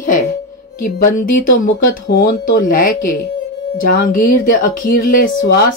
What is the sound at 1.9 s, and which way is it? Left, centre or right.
Speech, left.